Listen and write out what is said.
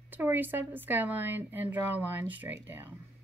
to where you stop at the skyline and draw a line straight down.